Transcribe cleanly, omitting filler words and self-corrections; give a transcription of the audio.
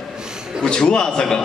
कुछ आ सकल।